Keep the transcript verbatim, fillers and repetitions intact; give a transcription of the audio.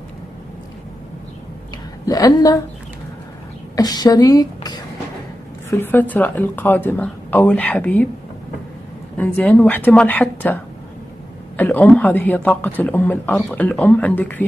لأن الشريك في الفترة القادمة أو الحبيب، إنزين، واحتمال حتى الأم، هذه هي طاقة الأم الأرض، الأم عندك فيها.